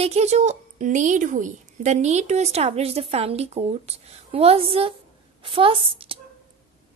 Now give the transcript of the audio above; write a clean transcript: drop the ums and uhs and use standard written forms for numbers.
देखिए, जो नीड हुई, the need to establish the family courts was first.